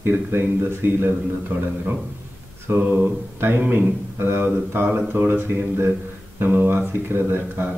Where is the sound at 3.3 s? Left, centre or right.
Right.